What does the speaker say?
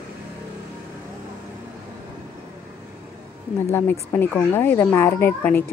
நல்லா மிக்ஸ் பண்ணிக்கோங்க. இதை மேரினேட் பண்ணிக்கலாம்.